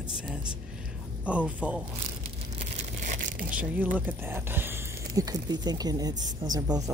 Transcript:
It says oval. Make sure you look at that. You could be thinking those are both.